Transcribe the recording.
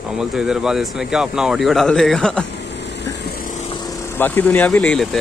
अमोल थोड़ी देर बाद इसमें क्या अपना ऑडियो डाल देगा। बाकी दुनिया भी ले ही लेते हैं।